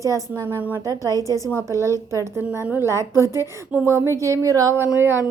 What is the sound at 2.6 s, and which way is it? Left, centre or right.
Speech, right.